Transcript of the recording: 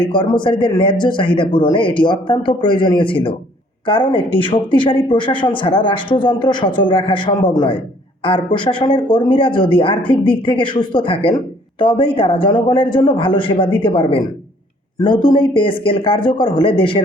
কর্মচারীদের ন্যায্য চাহিদা পূরণে এটি অত্যন্ত প্রয়োজনীয় ছিল, কারণ একটি শক্তিশালী প্রশাসন ছাড়া রাষ্ট্রযন্ত্র সচল রাখা সম্ভব নয়। আর প্রশাসনের কর্মীরা যদি আর্থিক দিক থেকে সুস্থ থাকেন, তবেই তারা জনগণের জন্য ভালো সেবা দিতে পারবেন। নতুন এই পে স্কেল কার্যকর হলে দেশের